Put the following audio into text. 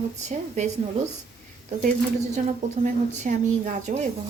হচ্ছে veg noodles. তো veg নুডলসের জন্য প্রথমে হচ্ছে আমি গাজর এবং